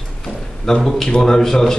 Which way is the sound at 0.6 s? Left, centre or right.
Centre.